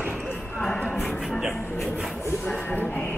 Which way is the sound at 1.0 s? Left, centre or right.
Centre.